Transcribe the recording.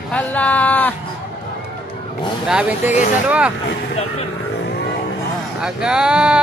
Hala. Grabe tigi sa dua. Aga.